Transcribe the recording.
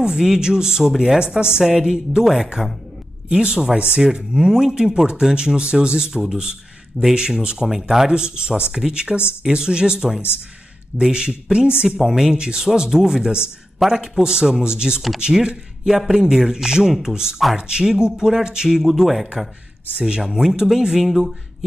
Vídeo sobre esta série do ECA. Isso vai ser muito importante nos seus estudos. Deixe nos comentários suas críticas e sugestões. Deixe principalmente suas dúvidas para que possamos discutir e aprender juntos, artigo por artigo do ECA. Seja muito bem-vindo.